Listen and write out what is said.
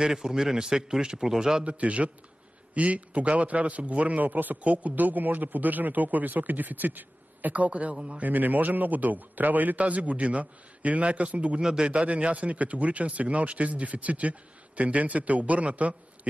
Нереформирани сектори ще продължават да тежат и тогава трябва да си отговорим на въпроса колко дълго може да поддържаме толкова високи дефицити. Е, колко дълго може? Еми не може много дълго. Трябва или тази година, или най-късно до година да е даден ясен и категоричен сигнал, че тези дефицити, тенденцията е обърната.